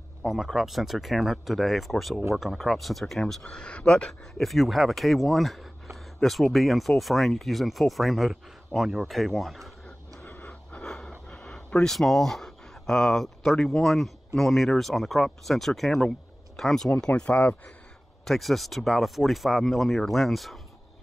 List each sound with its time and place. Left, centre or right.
0.2 s speech: centre
3.4 s speech: centre
4.4 s speech: centre
10.2 s a sound: left
10.8 s a sound: centre
11.1 s speech: centre
16.9 s speech: centre
18.2 s speech: centre